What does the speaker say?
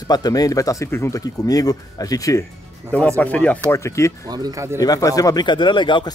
Também, ele vai estar sempre junto aqui comigo. A gente tem uma parceria forte aqui. Uma brincadeira Ele vai fazer uma brincadeira legal com